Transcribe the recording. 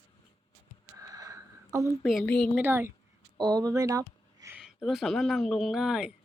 เอามันเปลี่ยนเพลงไม่ได้ อ๋อ มันไม่นับ แล้วก็สามารถนั่งลงได้